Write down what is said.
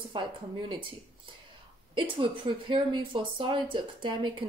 Community. It will prepare me for solid academic and